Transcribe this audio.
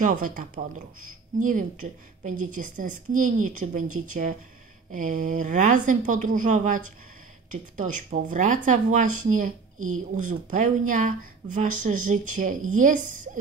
Ta podróż. Nie wiem, czy będziecie stęsknieni, czy będziecie razem podróżować, czy ktoś powraca właśnie i uzupełnia wasze życie. Jest